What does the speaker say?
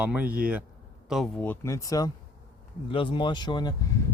Є тавотниця для змащування.